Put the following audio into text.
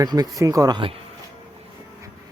Mixing করা হয়।